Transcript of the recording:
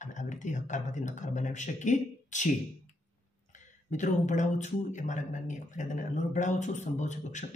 અને આવી રીતે હકારમાંથી નકાર બનાવી શકીએ છીએ. મિત્રો, હું ભણાવું છું એ મારા જ્ઞાનની એક મર્યાદાને અનુરૂપ ભણાવું છું. સંભવ છે કોઈ ક્ષતિ.